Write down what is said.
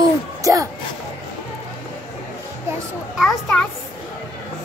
Duh. There's else that's.